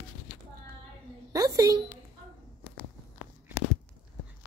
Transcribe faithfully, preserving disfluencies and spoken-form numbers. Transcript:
Nothing.